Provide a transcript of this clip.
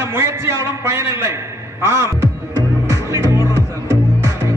முயற்சியாலும் பயனில்லை. ஆம்.